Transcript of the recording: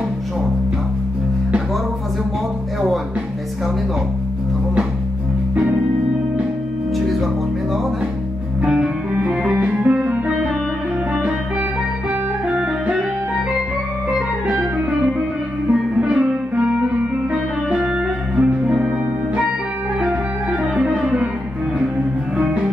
J, tá? Agora eu vou fazer o modo eólio, que é a escala menor. Então vamos lá. Utilizo o acorde menor, né?